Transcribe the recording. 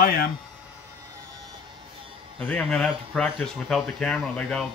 I am. I think I'm gonna have to practice without the camera, like that'll